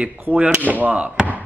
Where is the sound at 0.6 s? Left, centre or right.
Right.